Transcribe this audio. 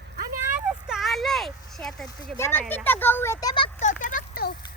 आम्ही आजच तर आलोय शेतात तुझ्या बघायला. ते बघ, तिथं गहू आहे, ते बघतो, ते बघतो.